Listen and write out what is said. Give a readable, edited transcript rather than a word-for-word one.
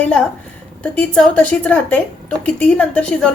तर ती चव तशीच राहते, तो कितीही नंतर शिजवला.